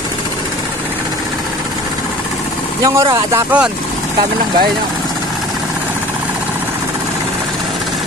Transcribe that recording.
Nyong ora gak takon, gak meneng bae nyong.